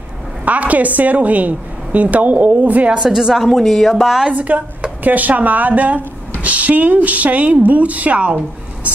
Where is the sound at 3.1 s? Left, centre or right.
Centre.